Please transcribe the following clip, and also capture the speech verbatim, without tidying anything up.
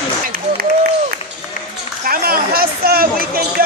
Come on, hustle. We can do.